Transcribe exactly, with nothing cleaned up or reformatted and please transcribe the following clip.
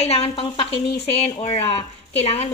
Kailangan pang pakinisin or uh, kailangan.